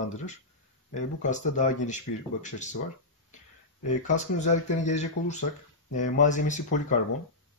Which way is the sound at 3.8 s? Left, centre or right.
Centre.